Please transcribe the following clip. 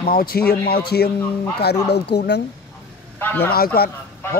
មកឈាមមកឈាមកើតឬដូងគូតហ្នឹងខ្ញុំឲ្យគាត់។